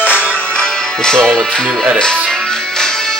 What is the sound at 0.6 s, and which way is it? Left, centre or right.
Music, centre.